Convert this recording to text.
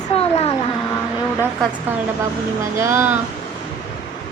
हा, एवढा काच काढला बाबूनी माझ्या.